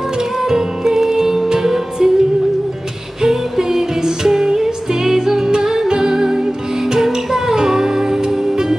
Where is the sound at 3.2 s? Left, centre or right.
Centre.